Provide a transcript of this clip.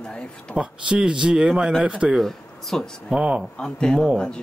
F と。あ、 CGA-F という。そうですね。安定な感じ。